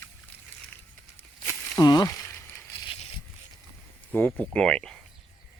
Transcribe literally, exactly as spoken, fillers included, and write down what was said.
อืม หนูปลุกหน่อย